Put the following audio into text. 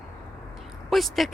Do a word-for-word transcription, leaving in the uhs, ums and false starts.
Ось.